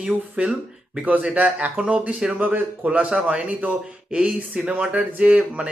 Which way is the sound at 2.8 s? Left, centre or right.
Right.